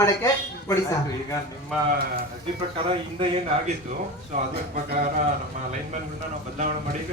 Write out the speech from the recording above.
ಮಾಡಕ್ಕೆ ಕೊಡಿ ಸರ್. ಆಯ್ತು, ಈಗ ನಿಮ್ಮ ಅರ್ಜಿ ಪ್ರಕಾರ ಹಿಂದೆ ಏನ್ ಆಗಿತ್ತು, ಸೊ ಅದ್ರ ಪ್ರಕಾರ ನಮ್ಮ ಲೈನ್ ಮ್ಯಾನ್ ನಾವು ಬದಲಾವಣೆ ಮಾಡಿ.